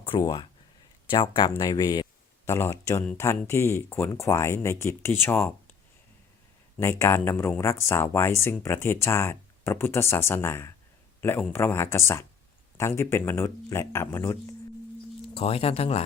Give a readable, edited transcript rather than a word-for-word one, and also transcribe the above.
ครัว เจ้ากรรมนายเวรตลอดจนท่านที่ขวนขวายในกิจที่ชอบ ในการดำรงรักษาไว้ซึ่งประเทศชาติ พระพุทธศาสนา และองค์พระมหากษัตริย์ ทั้งที่เป็นมนุษย์และอมนุษย์ ขอให้ท่านทั้งหลาย